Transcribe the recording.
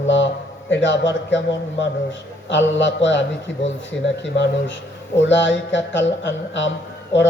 আল্লাহ, এটা আবার কেমন মানুষ? আল্লাহ কয়, আমি কি বলছি নাকি মানুষ? ওলাইকা কাল আনআম, ওরা।